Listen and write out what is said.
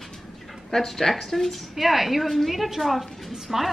That's Jaxton's? Yeah, you need to draw a smile.